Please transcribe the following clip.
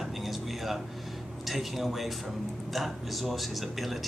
Happening is we are taking away from that resource's ability.